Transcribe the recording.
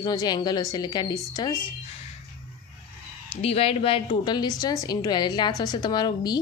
જે એંગલ હશે, એટલે કે આ distance divide by total distance into L, એટલે આ થશે તમારો બી.